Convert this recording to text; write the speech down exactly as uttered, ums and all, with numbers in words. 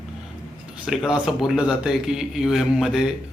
दुसरीकडं असं बोललं जातं आहे की ई व्ही एममध्ये.